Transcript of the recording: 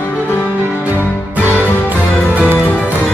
(no speech)